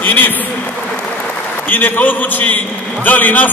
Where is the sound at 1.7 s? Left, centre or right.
Left.